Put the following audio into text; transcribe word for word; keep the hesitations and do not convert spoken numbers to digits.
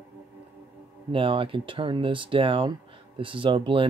Now I can turn this down. This is our blend.